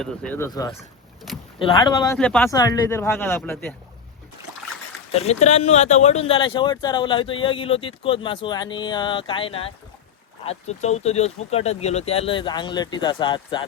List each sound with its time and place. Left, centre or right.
0.0 s speech: centre
5.1 s speech: centre